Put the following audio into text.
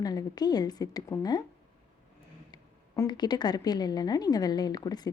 அளவுக்கு எள் சேர்த்துக்கோங்க. உங்ககிட்ட கருப்பு எள் இல்லைன்னா நீங்கள் வெள்ளை எள் கூட.